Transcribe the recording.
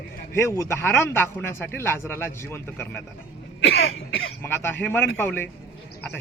हे उदाहरण दाखवण्यासाठी लाजराला जिवंत करण्यात आलं. मग आता हे मरण पावले. आता.